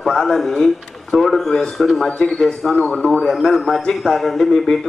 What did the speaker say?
పాలని తోడుకు వేసుకొని మజ్జిగ చేసుకొని ఒక 100 ml మజ్జిగ తాగండి, మీ B12.